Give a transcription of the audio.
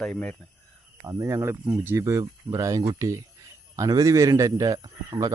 ടൈമായിരുന്നു. അന്ന് ഞങ്ങൾ മുജീബ്, ഇബ്രാഹിംകുട്ടി, അനവധി പേരുണ്ട് എന്റെ നമ്മളെ.